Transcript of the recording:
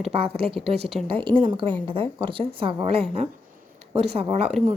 ഒരു പാത്രത്തിലേക്ക് ഇട്ട് വെച്ചിട്ടുണ്ട്. ഇനി നമുക്ക് വേണ്ടത് കുറച്ച് സവോളയാണ്. ഒരു സവോള, ഒരു